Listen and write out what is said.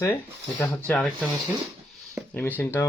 এটা হচ্ছে আরেকটা মেশিন। এই মেশিনটাও।